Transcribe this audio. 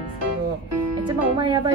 ですけど、一番お前やばい。